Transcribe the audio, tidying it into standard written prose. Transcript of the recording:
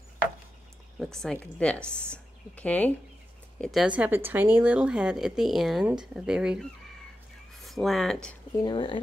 Looks like this, okay? It does have a tiny little head at the end, a very flat, you know what, I